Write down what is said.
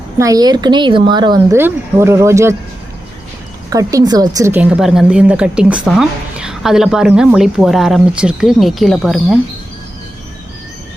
நான் ஏற்கனவே இது மாதிரி வந்து ஒரு ரோஜா கட்டிங்ஸ் வச்சுருக்கேன். இங்கே பாருங்கள், இந்த கட்டிங்ஸ் தான். அதில் பாருங்கள் முளைப்பு வர ஆரம்பிச்சிருக்கு. இங்கே கீழே பாருங்கள்.